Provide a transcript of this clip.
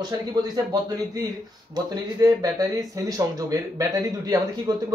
Question কি বলতেছে, বর্তনীতিতে battery শ্রেণী সংযোগের ব্যাটারি দুটি আমাদের কি করতে হবে?